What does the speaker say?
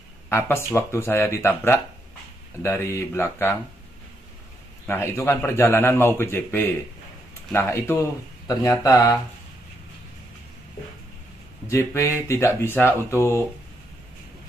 Apes waktu saya ditabrak dari belakang. Nah, itu kan perjalanan mau ke JP. Nah, itu ternyata JP tidak bisa untuk.